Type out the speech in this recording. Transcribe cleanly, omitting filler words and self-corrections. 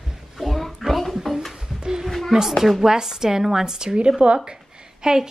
Yeah, Mr. Weston wants to read a book. Hey,